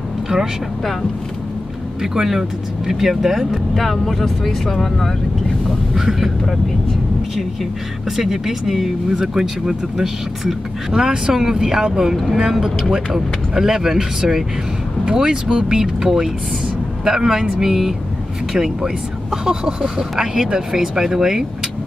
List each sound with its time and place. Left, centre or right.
2.0 s speech: centre
5.9 s speech: centre
8.2 s speech: centre